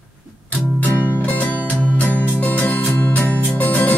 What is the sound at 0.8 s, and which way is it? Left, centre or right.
Music, left.